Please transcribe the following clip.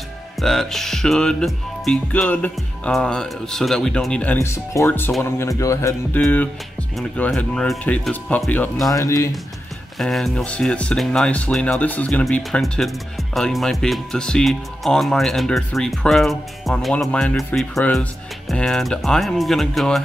That should be good, so that we don't need any support. So what I'm going to go ahead and do is I'm going to go ahead and rotate this puppy up 90, and you'll see it sitting nicely. Now this is going to be printed, you might be able to see, on my Ender 3 Pro, on one of my Ender 3 Pros, and I am going to go